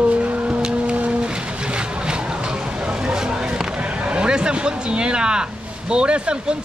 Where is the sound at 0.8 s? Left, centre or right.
Right.